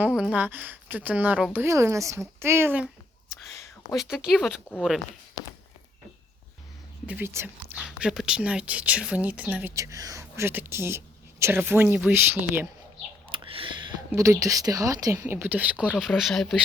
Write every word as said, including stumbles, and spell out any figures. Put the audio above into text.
На, тут наробили, насмітили. Ось такі от кури. Дивіться, вже починають червоніти, навіть вже такі червоні вишні є. Будуть достигати, і буде скоро врожай вишні.